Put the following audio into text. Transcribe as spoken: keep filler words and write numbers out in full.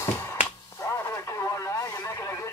Roger, two one nine, you're making a good